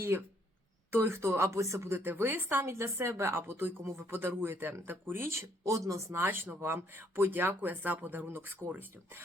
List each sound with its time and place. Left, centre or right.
0.1 s a woman's voice: right
1.4 s speech: right
2.0 s a woman's voice: right
5.6 s speech: right
6.1 s a woman's voice: right